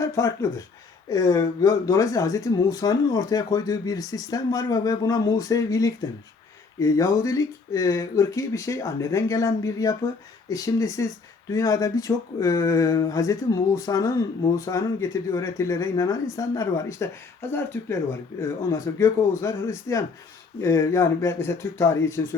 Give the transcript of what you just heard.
Farklıdır. Dolayısıyla Hz. Musa'nın ortaya koyduğu bir sistem var ve buna Musevilik denir. Yahudilik ırki bir şey, anneden gelen bir yapı. Şimdi siz dünyada birçok Hz. Musa'nın getirdiği öğretilere inanan insanlar var. İşte Hazar Türkleri var. Ondan sonra Gökoğuzlar Hristiyan. Yani ben mesela Türk tarihi için